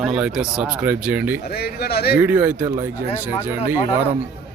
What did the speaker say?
Channel అయితే subscribe చేయండి, video అయితే లైక్ చేయండి, షేర్ చేయండి. ఈ వారం.